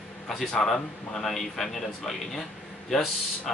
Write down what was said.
Kasih saran mengenai eventnya dan sebagainya. Just